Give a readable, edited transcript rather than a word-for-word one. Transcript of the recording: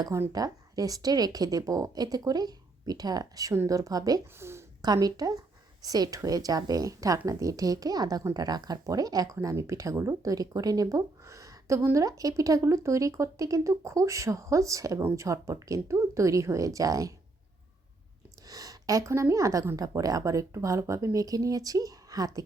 ঘন্টা রেস্টে রেখে দেব। এতে করে পিঠা সুন্দরভাবে খামিরটা সেট হয়ে যাবে। ঢাকনা দিয়ে ঢেকে আধা ঘন্টা রাখার পরে এখন আমি পিঠাগুলো তৈরি করে নেব। তো বন্ধুরা, এই পিঠাগুলো তৈরি করতে কিন্তু খুব সহজ এবং ঝটপট কিন্তু তৈরি হয়ে যায়। এখন আমি আধা ঘন্টা পরে আবার একটু ভালোভাবে মেখে নিয়েছি। হাতে।